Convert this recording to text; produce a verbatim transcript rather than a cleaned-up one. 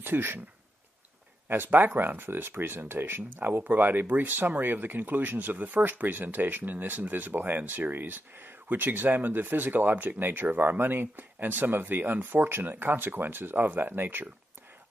As background for this presentation, I will provide a brief summary of the conclusions of the first presentation in this Invisible Hand series, which examined the physical object nature of our money and some of the unfortunate consequences of that nature.